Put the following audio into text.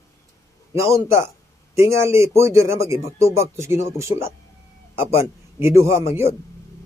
Nga unta tingali pwede ra mag-ibak-tubak tos Ginoo pagsulat. Apan giduha man gyud.